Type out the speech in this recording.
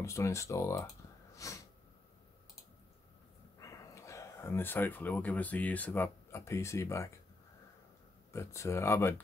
Just uninstall that. And this hopefully will give us the use of our PC back. But I've had